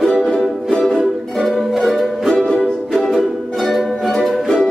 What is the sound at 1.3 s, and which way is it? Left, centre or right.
Music, centre.